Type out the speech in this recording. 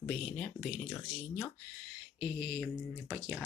Bene, bene Jorginho. E poi chi?